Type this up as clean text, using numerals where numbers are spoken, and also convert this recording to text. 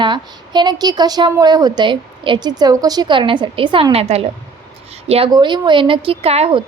हे नक्की कशामुळे होतंय याची चौकशी करण्यासाठी सांगण्यात आलं. या गोळीमुळे नक्की काय होतं?